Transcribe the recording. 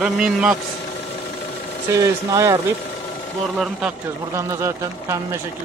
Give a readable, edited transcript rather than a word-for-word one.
Min max seviyesini ayarlayıp borularını takacağız. Buradan da zaten pembe şekilde.